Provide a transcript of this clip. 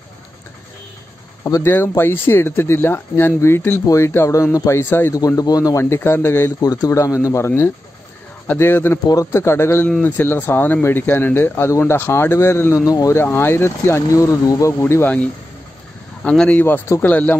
അപ്പോൾ അദ്ദേഹം പൈസ എടുത്തിട്ടില്ല. ഞാൻ വീട്ടിൽ പോയിട്ട് അവിടെ നിന്ന് പൈസ ഇത് കൊണ്ടുപോകുന്ന വണ്ടിക്കാരന്റെ കയ്യിൽ കൊടുത്തുവിടാമെന്ന് പറഞ്ഞ് അദ്ദേഹത്തിന് പുറത്ത് കടകളിൽ നിന്ന് ചില്ലറ സാധനം മേടിക്കാനുണ്ട്. അതുകൊണ്ട് ആ ഹാർഡ്വെയറിൽ നിന്ന് ഒരു 1500 രൂപ കൂടി വാങ്ങി. അങ്ങനെ ഈ വസ്തുക്കളെല്ലാം